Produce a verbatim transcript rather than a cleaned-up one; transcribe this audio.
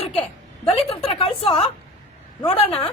ದಲಿತರ ಹತ್ರ ಕಳ್ಸೋ, ನೋಡೋಣ.